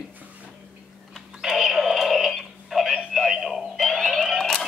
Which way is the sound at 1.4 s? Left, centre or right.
Centre.